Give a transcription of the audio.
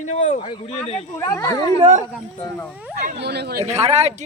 মনে করে। খাড়া।